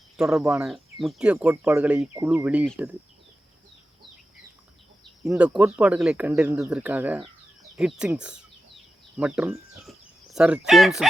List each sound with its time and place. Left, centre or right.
0.2 s speech: centre
5.2 s speech: centre